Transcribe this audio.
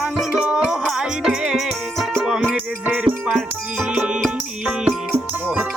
ভাঙলো হাইরে কংগ্রেসের পার্টি।